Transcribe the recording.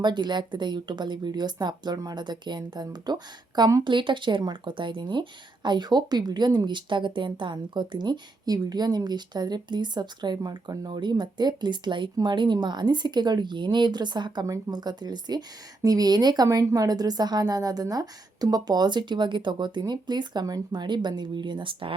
Delay ಆಗ್ತಿದೆ ಯೂಟ್ಯೂಬಲ್ಲಿ ವೀಡಿಯೋಸ್ನ ಅಪ್ಲೋಡ್ ಮಾಡೋದಕ್ಕೆ ಅಂತ ಅಂದ್ಬಿಟ್ಟು ಕಂಪ್ಲೀಟಾಗಿ ಶೇರ್ ಮಾಡ್ಕೋತಾ ಇದ್ದೀನಿ. I hope ಈ ವಿಡಿಯೋ ನಿಮ್ಗೆ ಇಷ್ಟ ಆಗುತ್ತೆ ಅಂತ ಅನ್ಕೋತೀನಿ. ಈ ವಿಡಿಯೋ ನಿಮ್ಗೆ ಇಷ್ಟ ಆದರೆ ಪ್ಲೀಸ್ ಸಬ್ಸ್ಕ್ರೈಬ್ ಮಾಡ್ಕೊಂಡು ನೋಡಿ ಮತ್ತು ಪ್ಲೀಸ್ ಲೈಕ್ ಮಾಡಿ. ನಿಮ್ಮ ಅನಿಸಿಕೆಗಳು ಏನೇ ಇದ್ದರೂ ಸಹ ಕಮೆಂಟ್ ಮೂಲಕ ತಿಳಿಸಿ. ನೀವು ಏನೇ ಕಮೆಂಟ್ ಮಾಡಿದ್ರೂ ಸಹ ನಾನು ಅದನ್ನು ತುಂಬ ಪಾಸಿಟಿವ್ ಆಗಿ ತೊಗೋತೀನಿ. ಪ್ಲೀಸ್ ಕಮೆಂಟ್ ಮಾಡಿ. ಬನ್ನಿ, ವಿಡಿಯೋನ ಸ್ಟಾರ್ಟ್.